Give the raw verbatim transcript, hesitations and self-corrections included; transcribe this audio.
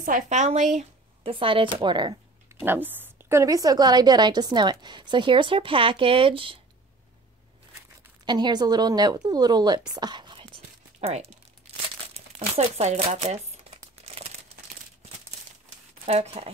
So I finally decided to order, and I'm gonna be so glad I did. I just know it. So here's her package, and here's a little note with the little lips. Oh, I love it. All right. I'm so excited about this. Okay.